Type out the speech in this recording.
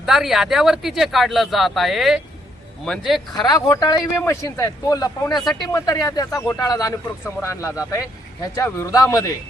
मतदार याद्यावरती जे काढलं जात आहे, म्हणजे खरा घोटाळा ईव्हीएम मशीनचा आहे, तो लपवण्यासाठी मतदार याद्याचा घोटाळा जाणीवपूर्वक समोर आणला जात आहे. ह्याच्या विरोधामध्ये.